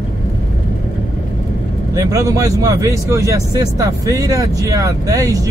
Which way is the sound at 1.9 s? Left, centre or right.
Centre.